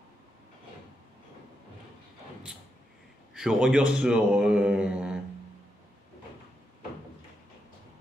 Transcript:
Je regarde sur.